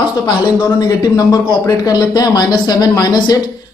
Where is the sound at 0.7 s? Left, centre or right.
Left.